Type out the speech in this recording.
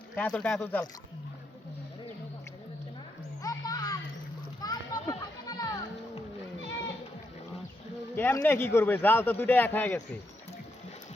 টানা তুল, টানা তুল জাল। কেমনে কি করবে, জাল তো দুইটা এক হয়ে গেছে।